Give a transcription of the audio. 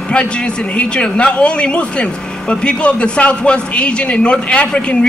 Prejudice and hatred of not only Muslims, but people of the Southwest Asian and North African.